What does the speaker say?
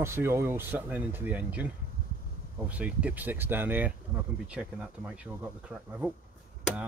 The oil settling into the engine. Obviously dipsticks down here, and I can be checking that to make sure I've got the correct level.